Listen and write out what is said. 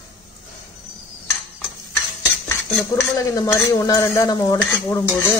இந்த குறுமிளகு இந்த மாதிரி ஒன்றா ரெண்டாக நம்ம உடச்சி போடும்போது